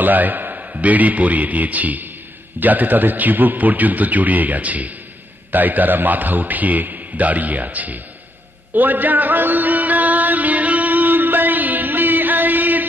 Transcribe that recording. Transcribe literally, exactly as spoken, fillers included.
গলায় বেড়ি পরিয়ে দিয়েছি, যাতে তাদের চিবুক পর্যন্ত জড়িয়ে গেছে, তাই তারা মাথা উঠিয়ে দাঁড়িয়ে আছে। وجعلنا من بين.